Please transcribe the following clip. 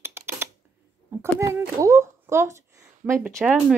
I'm coming. Oh, God. I made my chair move.